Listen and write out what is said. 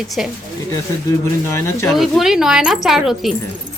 এটা আছে 2 ভরি 9 আনা 4 2 ভরি 9 আনা 4 রতি।